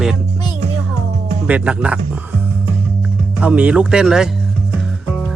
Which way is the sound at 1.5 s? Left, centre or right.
Centre.